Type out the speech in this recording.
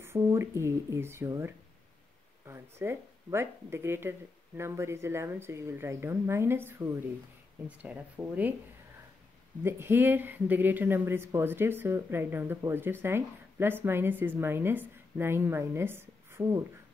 4a is your answer, but the greater number is 11, so you will write down minus 4a instead of 4a. Here the greater number is positive, so write down the positive sign. Plus minus is minus, 9 minus 4.